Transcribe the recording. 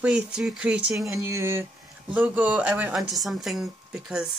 Way through creating a new logo, I went on to something because